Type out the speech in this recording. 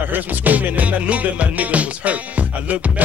I heard some screaming and I knew that my niggas was hurt. I looked back.